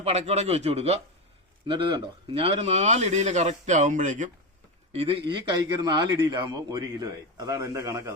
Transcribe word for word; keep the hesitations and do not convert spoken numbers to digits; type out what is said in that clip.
പടക്കടക്ക് വെച്ച് കൊടുക്കുക. എന്നിട്ട് ഇത് കണ്ടോ, ഞാനൊരു നാലിടിയിൽ കറക്റ്റ് ആകുമ്പോഴേക്കും ഇത് ഈ കൈക്കൊരു നാലിടിയിലാകുമ്പോൾ ഒരു കിലോ ആയി. അതാണ് എന്റെ കണക്ക്.